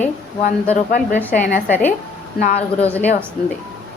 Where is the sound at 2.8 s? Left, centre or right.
Centre.